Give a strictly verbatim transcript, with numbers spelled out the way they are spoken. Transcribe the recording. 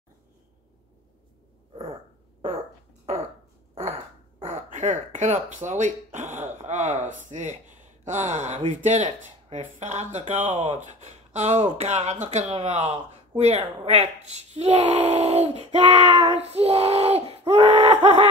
Uh, uh, uh, uh, uh. Here, get up, Sully. Ah, uh, see. Ah, we did it. We found the gold. Oh, God, look at it all. We are rich. Yay! Oh, yay!